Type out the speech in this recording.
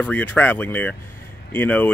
You're traveling there. You know,